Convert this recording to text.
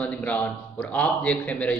इमरान और आप देख रहे हैं मेरा।